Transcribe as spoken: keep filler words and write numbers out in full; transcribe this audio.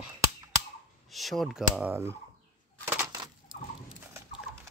Shotgun.